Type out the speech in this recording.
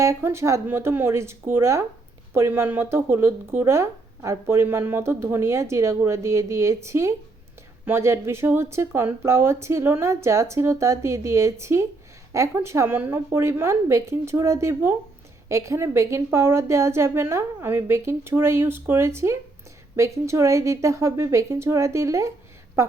এখন স্বাদ মতো মরিচ গুঁড়া, পরিমাণ মতো হলুদ গুঁড়া আর পরিমাণ মতো ধনিয়া জিরা গুঁড়া দিয়ে দিয়েছি। মজার বিষয় হচ্ছে কর্নফ্লাওয়ার ছিল না, যা ছিল তা দিয়ে দিয়েছি। এখন সামান্য পরিমাণ বেকিং সোডা দেব। এখানে বেকিং পাউডার দেওয়া যাবে না, আমি baking soda use করেছি। বেকিং সোডাই দিতে হবে। বেকিং সোডা দিলে।